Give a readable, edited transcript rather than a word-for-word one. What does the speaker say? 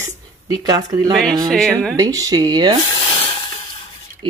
De casca de laranja, bem cheia, né? Bem cheia. E